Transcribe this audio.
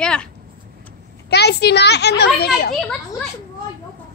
Yeah. Guys, do not end the video. Let's.